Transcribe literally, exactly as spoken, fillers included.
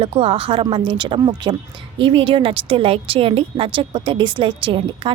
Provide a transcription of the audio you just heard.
ఆహారం అందించడం ముఖ్యం. ఈ వీడియో నచ్చితే లైక్ చేయండి, నచ్చకపోతే డిస్లైక్ చేయండి. కానీ.